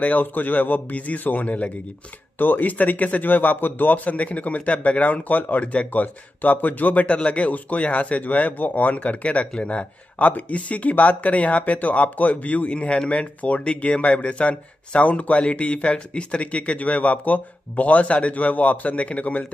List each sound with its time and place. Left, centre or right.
0.0 s speech: left
2.3 s speech: left